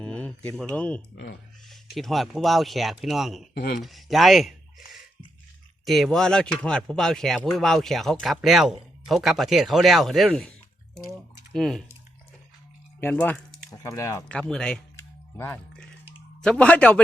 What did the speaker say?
กินบ่ลง คิดฮอดผู้บ่าวแขกพี่น้อง ยาย เจว่าเราคิดฮอดผู้บ่าวแขก ผู้บ่าวแขกเขากลับแล้ว เขากลับประเทศเขาแล้วเด้อนี่ โอ้ แม่นบ่ ครับแล้ว กลับมื้อใด บ้าน สมว่าเจ้าไป